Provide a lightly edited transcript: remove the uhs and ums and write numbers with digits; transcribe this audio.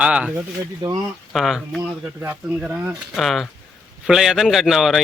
இந்த கட்டு கட்டிட்டோம். மூணாவது கட்டுக்கு அத்துங்கிறேன். ஃபுல்லாக எத்தனை கட்டுனா வரும்?